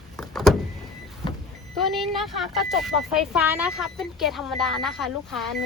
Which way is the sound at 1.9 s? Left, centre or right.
Centre.